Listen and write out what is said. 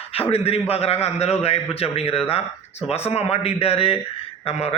அப்படின்னு திரும்பி பார்க்குறாங்க. அந்தளவுக்கு ஆகிப்போச்சு அப்படிங்கிறது தான். ஸோ வசமாக மாட்டிக்கிட்டாரு நம்ம.